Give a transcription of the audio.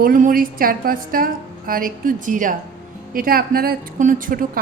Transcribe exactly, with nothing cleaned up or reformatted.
গোলমরিচ চার পাঁচটা আর একটু জিরা। এটা আপনারা কোনো ছোটো।